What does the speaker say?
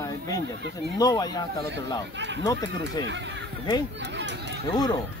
Benja, entonces no vayas hasta el otro lado. No te cruces, ¿ok? ¿Seguro?